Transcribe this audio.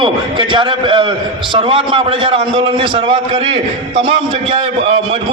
કે જ્યારે શરૂઆતમાં આપણે જ્યારે આંદોલનની શરૂઆત કરી, તમામ જગ્યાએ મજબૂત.